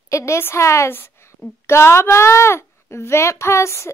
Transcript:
This has GABA, Vampus,